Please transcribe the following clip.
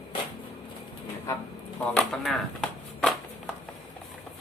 นี่นะครับกองอยู่ข้างหน้า